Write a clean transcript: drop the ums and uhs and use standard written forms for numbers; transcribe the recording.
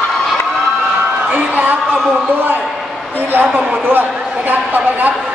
กรีดแล้วประมูลด้วยกรีดแล้วประมูลด้วยนะครับต่อไปครับ